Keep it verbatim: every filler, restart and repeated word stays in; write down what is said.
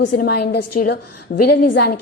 Cinema ఇండస్ట్రీలో విలనిజానికి.